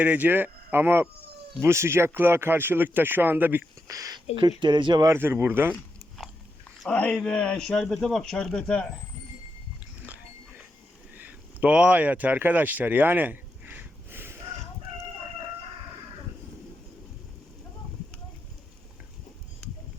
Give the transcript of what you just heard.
Derece ama bu sıcaklığa karşılık da şu anda bir 40 derece vardır burada. Ay be, şerbete bak şerbete. Doğa hayatı arkadaşlar yani.